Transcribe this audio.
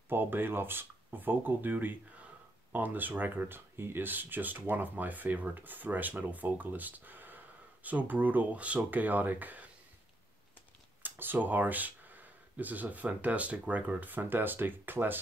Paul Baloff's vocal duty on this record. He is just one of my favorite thrash metal vocalists. So brutal, so chaotic, so harsh. This is a fantastic record, fantastic classic.